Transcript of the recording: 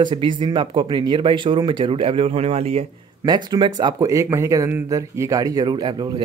से 20 दिन में आपको अपने near by showroom में जरूर अवेलेबल होने वाली है। Max to max आपको एक महीने के अंदर ये गाड़ी जरूर अवेलेबल हो जाएगी।